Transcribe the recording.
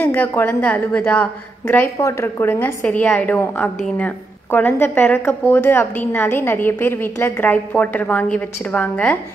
இங்கே குழந்தை அழுவுதா, Ghraib water கொடுங்க சரியாயிடும் அப்படின்னு. குழந்தை பிறக்க போகுது அப்படின்னாலே நிறைய பேர் வீட்டில் கிரைப் வாட்டர் வாங்கி வச்சுருவாங்க.